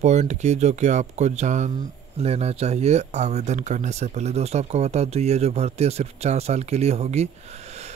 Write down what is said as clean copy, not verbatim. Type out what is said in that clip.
Point की, जो कि आपको जान लेना चाहिए आवेदन करने से पहले। दोस्तों आपको बता दूं ये जो भर्ती है सिर्फ 4 साल के लिए होगी।